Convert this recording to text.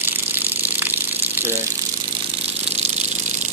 Okay.